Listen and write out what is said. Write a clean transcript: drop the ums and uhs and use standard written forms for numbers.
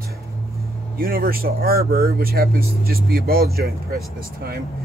Universal Arbor, which happens to just be a ball joint press this time.